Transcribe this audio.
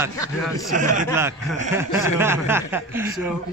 Yeah, so, Good luck. So.